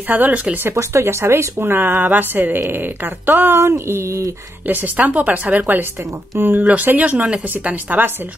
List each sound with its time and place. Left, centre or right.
0.1 s a woman's voice: right
0.7 s a woman's voice: right
3.5 s a sound: right
4.6 s a woman's voice: right
6.6 s a woman's voice: right